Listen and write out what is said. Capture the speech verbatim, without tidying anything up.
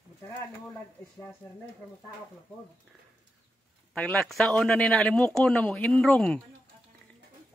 Taglaksaon na ni na alimuko na mo inrong.